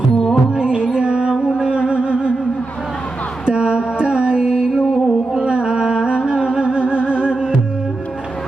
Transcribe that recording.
ขอให้ยาวนาน จากใจลูกหลาน